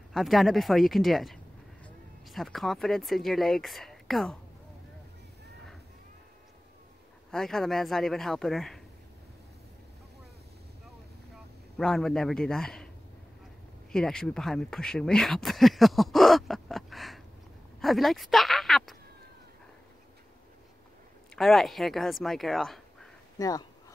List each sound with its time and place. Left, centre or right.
0.1 s speech: centre
7.2 s speech: centre
11.7 s speech: centre
13.9 s speech: centre
21.4 s speech: centre
23.3 s speech: centre